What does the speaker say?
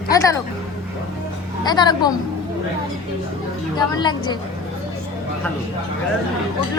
এই তারক, এই তারক বোম, কেমন লাগছে? ভালো। উঠলো।